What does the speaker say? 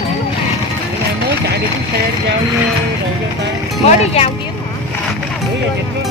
Mới chạy đi chiếc xe đi giao đồ cho ta. Mới đi giao kiếm hả?